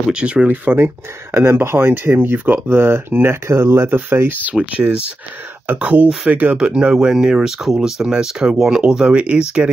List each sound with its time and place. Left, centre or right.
0.1 s speech: right
0.5 s speech: right
2.1 s speech: right
2.7 s speech: right
3.4 s speech: right
3.9 s speech: right
4.6 s speech: right
6.5 s speech: centre